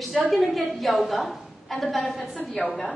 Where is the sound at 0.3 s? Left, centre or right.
Centre.